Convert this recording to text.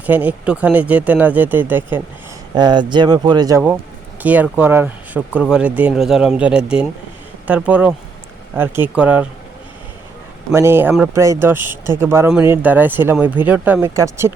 দেখেন একটুখানি যেতে না যেতেই দেখেন জ্যামে পড়ে যাব। কি আর করার, শুক্রবারের দিন, রোজা রমজানের দিন, তারপরও আর কি করার। মানে আমরা প্রায় 10 থেকে 12 মিনিট দাঁড়াইছিলাম। ওই ভিডিওটা আমি কাটছিট।